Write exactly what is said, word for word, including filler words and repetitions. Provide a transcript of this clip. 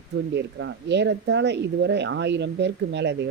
தூண்டியிருக்கிறான். ஏறத்தாழ இதுவரை ஆயிரம் பேருக்கு மேலே அதை.